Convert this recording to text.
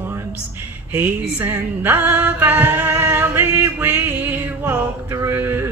He's in the valley we walk through.